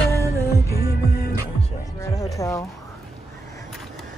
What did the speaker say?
We're at a hotel.